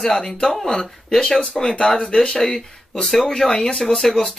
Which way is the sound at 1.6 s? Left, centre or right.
Left.